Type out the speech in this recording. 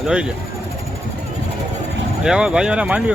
જોઈ લે. એ હવે ભાઈઓને માંડવી.